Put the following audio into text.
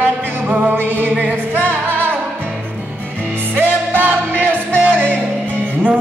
I do believe it's time. Said by Miss Betty. No.